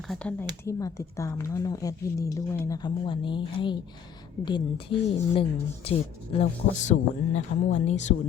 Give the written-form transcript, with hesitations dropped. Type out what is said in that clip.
นะคะท่านใดที่มาติดตามเนาะน้องแอดยินดีด้วยนะคะ เมื่อวานนี้ให้ เด่นที่ 1 7 แล้วก็0นะคะ เมื่อวานนี้0